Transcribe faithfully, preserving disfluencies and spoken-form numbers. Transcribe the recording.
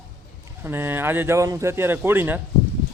અને આજે જવાનું છે અત્યારે કોડીનાર.